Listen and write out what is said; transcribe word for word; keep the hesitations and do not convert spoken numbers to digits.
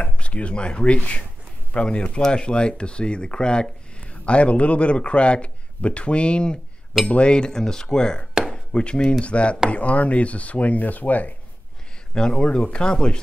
Excuse my reach. Probably need a flashlight to see the crack. I have a little bit of a crack between the blade and the square, which means that the arm needs to swing this way. Now, in order to accomplish